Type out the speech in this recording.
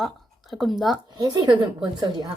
갈 겁니다. 해세요는 뭔 소리야?